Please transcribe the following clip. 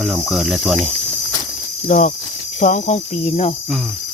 เริ่มเกิดแล้วตัวนี้ ดอกสองของปีเนาะ อืม